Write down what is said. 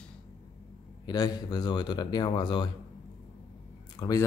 Thì đây, vừa rồi tôi đã đeo vào rồi. Còn bây giờ.